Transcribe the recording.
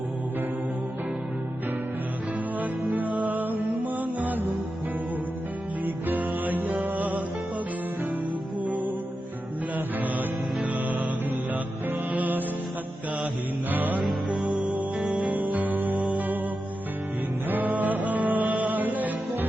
Lahat ng mga lungkot, ligaya at pagsubok, lahat ng lakas at kahinaan ko, inaalay ko.